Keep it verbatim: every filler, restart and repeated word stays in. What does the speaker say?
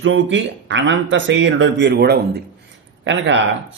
విష్ణువుకి అనంతశయనుడు అని పేరు కూడా ఉంది కనుక.